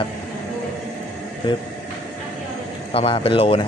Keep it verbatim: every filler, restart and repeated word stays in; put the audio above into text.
ปึ๊บ ต่อมาเป็น row นะ